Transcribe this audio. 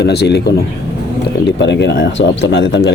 Ng silicone, no? Pero hindi pa rin kinakaya. So after natin tanggalin.